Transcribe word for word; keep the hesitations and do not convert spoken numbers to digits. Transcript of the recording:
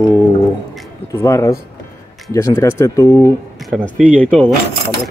Tus barras, ya centraste tu canastilla y todo.